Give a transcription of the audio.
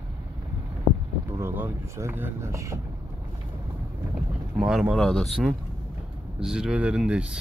Buralar güzel yerler. Marmara Adası'nın zirvelerindeyiz.